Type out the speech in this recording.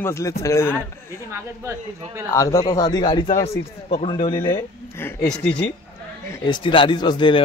बसलेत सगळेजण. अर्धा तास आधी गाडीचा सीट पकडून ठेवलेली आहे एसटीची. एसटीत आधीच बसलेले.